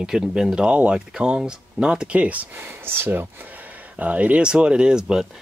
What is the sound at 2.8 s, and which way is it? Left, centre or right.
Speech, right.